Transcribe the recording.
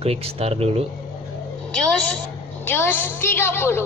Klik start dulu. Juz 30.